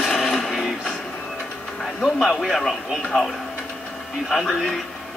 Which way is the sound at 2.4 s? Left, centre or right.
Centre.